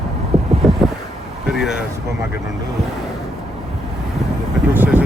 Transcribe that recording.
பெரிய super market உண்டு. Petrol station.